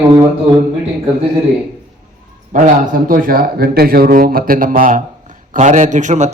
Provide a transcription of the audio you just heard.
ಇವತ್ತು ಮೀಟಿಂಗ್ ಕರೆದಿದ್ದೀರಿ, ಬಹಳ ಸಂತೋಷ. ವೆಂಕಟೇಶ್ ಅವರು ಮತ್ತು ನಮ್ಮ ಕಾರ್ಯಾಧ್ಯಕ್ಷರು ಮತ್ತು.